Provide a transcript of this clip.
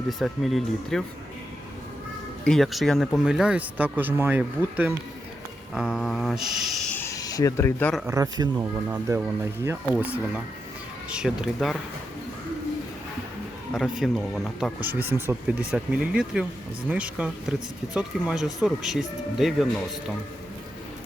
50 мл. І якщо я не помиляюсь, також має бути щедрий дар рафінована. Де вона є? Ось вона. Щедрий дар рафінована. Також 850 мл, знижка 30%, майже 46,90.